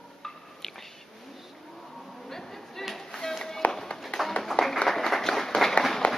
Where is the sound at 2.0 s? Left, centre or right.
Centre.